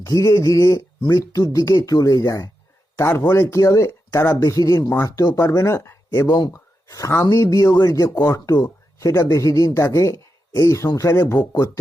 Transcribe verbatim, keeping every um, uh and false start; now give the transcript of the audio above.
ধীরে ধীরে মৃত্যুর দিকে চলে যায়। তার ফলে কী হবে? তারা বেশি দিন বাঁচতেও পারবে না এবং স্বামী বিয়োগের যে কষ্ট, সেটা বেশি দিন তাকে এই সংসারে ভোগ করতে।